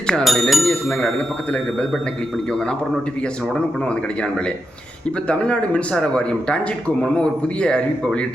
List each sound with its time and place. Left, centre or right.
0.1 s speech: centre
3.5 s speech: centre
5.3 s speech: centre